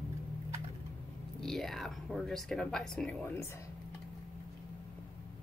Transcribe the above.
Yeah, we're just gonna buy some new ones.